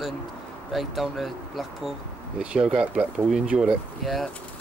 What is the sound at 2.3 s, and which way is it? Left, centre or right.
Speech, centre.